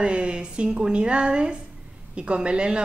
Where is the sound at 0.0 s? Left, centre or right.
Right.